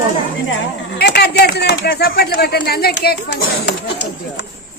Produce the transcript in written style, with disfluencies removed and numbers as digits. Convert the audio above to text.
Cake cut చేస్తున్నారు, చప్పట్లు కొట్టండి, అందరు కేక్ పంచండి.